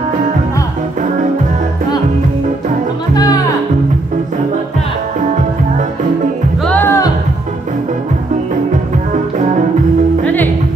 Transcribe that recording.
Sa mata! Sa mata. Go! Ready?